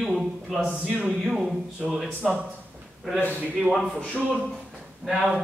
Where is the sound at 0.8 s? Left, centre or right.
Centre.